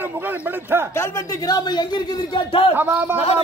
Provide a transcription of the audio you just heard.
புகழ் படைத்த கல்வெட்டு கிராமம் எங்க இருக்குது கேட்டால்.